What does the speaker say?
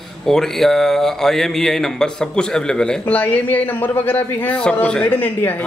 और IMEI number सब कुछ अवेलेबल है। मतलब IMEI number वगैरह भी है और मेड इन इंडिया है।